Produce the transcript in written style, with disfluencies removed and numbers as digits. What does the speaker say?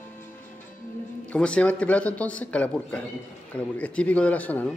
¿Cómo se llama este plato entonces? Calapurca. Calapurca. Es típico de la zona, ¿no?